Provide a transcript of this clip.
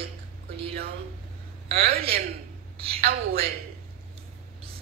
قولي لهم علم حول.